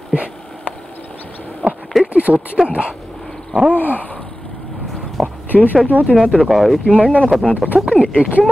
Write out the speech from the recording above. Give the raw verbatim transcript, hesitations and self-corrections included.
え、あ、駅そっちなんだ。ああ。あ、駐車場ってなってるから駅前なのかと思ったら、特に駅前。